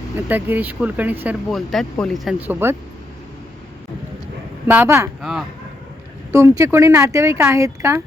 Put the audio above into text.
आता गिरीश कुलकर्णी सर बोलतात पोलिसांसोबत. बाबा, तुमचे कोणी नातेवाईक आहेत का?